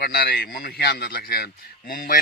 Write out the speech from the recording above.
पडणार आहे, म्हणून हे अंदाज लक्षात घ्या. मुंबई.